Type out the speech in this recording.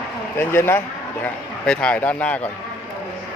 ใจเย็นๆนะเดี๋ยวฮะไปถ่ายด้านหน้าก่อน